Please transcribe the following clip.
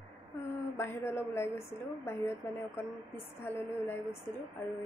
বাহিৰত অলপ ওলাই গৈছিলোঁ, বাহিৰত মানে অকণ পিছফাললৈ ওলাই গৈছিলোঁ আৰু।